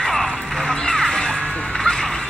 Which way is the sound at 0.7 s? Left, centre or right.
Centre.